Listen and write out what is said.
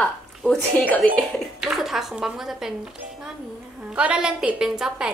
อูจีกับดีเอ็กลูกสุดท้ายของบัมก็จะเป็นหน้านี้นะคะ ก็ได้เลนติเป็นเจ้า